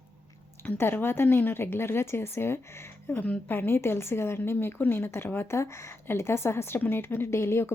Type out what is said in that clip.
తర్వాత నేను రెగ్యులర్గా చేసే పని తెలుసు కదండి మీకు. నేను తర్వాత లలితా సహస్రం అనేటువంటి డైలీ ఒక